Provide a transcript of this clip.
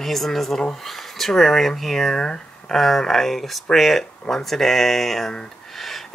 He's in his little terrarium here. I spray it once a day, and